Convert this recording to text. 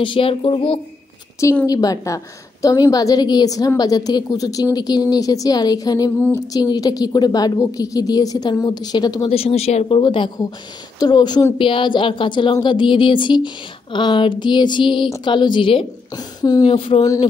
Share করব চিংড়ি বাটা। তো আমি বাজারে গিয়েছিলাম, বাজার থেকে কুচো চিংড়ি কিনে নিয়ে এসেছি। আর এখানে চিংড়িটা কি করে বাটবো, কি কি দিয়েছি তার মধ্যে সেটা তোমাদের সঙ্গে শেয়ার করব। দেখো তো রসুন, পেঁয়াজ আর কাঁচা লঙ্কা দিয়ে দিয়েছি, আর দিয়েছি কালো জিরে, ফোড়ন।